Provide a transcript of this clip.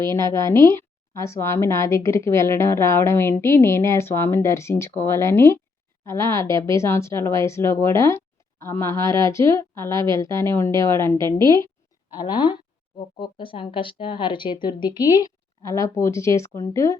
పోయినా కానీ ఆ స్వామి నా దగ్గరికి వెళ్ళడం రావడం ఏంటి, నేనే ఆ స్వామిని దర్శించుకోవాలని అలా 70 సంవత్సరాల వయసులో కూడా ఆ మహారాజు అలా వెళ్తానే ఉండేవాడంటండి. అలా ఒక్కొక్క సంకష్ట హర చతుర్థికి అలా పూజ చేసుకుంటూ.